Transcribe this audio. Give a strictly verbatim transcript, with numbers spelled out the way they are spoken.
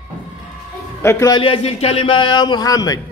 اقرأ لي هذه الكلمة يا محمد.